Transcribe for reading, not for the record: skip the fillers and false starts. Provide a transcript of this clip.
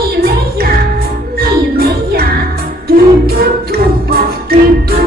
Ні, не я, ні, не я. Ти тут тупав, ти тут.